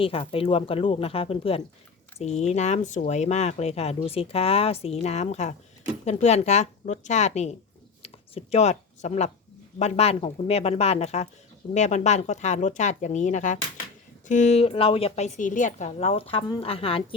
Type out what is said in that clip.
นี่ค่ะ ไปรวมกันลูกนะคะ เพื่อนๆ สีน้ำสวยมากเลยค่ะ ดูสิคะสีน้ำค่ะ เพื่อนๆคะรสชาตินี่ สุดยอดสำหรับบ้านๆของคุณแม่บ้านๆนะคะ คุณแม่บ้านๆก็ทานรสชาติอย่างนี้นะคะ คือเราอย่าไปซีเรียสค่ะ เราทำอาหาร